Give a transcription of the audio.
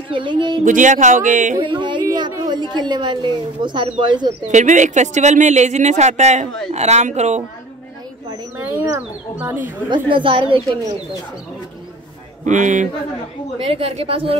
खेलेंगे ही। गुजिया खाओगे? कोई है ही नहीं यहाँ पे होली खेलने वाले, वो सारे बॉयज होते हैं। फिर भी एक फेस्टिवल में लेजीनेस आता है, आराम करो। नहीं, बस नजारे देखेंगे ऊपर से। मेरे घर के पास वो।